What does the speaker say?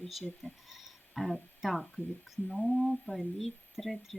Включити. Так, вікно, палітри,